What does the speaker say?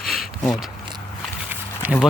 От.